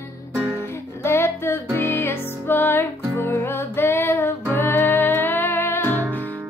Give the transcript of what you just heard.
Let there be a spark for a better world.